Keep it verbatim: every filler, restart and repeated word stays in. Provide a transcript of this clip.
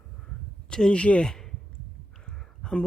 전시회. 한번.